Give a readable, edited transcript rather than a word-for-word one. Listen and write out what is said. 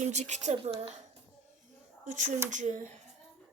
İkinci kitabı. Üçüncü.